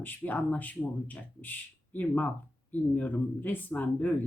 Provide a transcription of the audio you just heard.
Bir anlaşma olacakmış. Bir mal, bilmiyorum, resmen böyle.